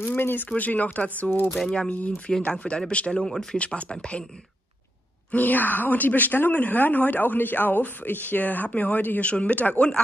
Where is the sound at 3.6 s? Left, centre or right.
Left.